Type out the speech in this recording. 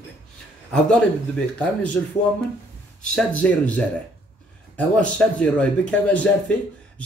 Evdalê min dibê qewnê zilfûa min 100 zêr zer e. Ewa 100 zêrayê bikeve zerfê.